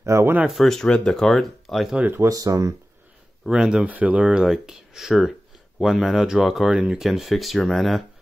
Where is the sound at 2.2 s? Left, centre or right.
Right.